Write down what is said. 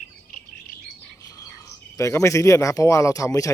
แต่ก็ไม่ซีเรียสนะครับ เพราะว่าเราทำไม่ใช้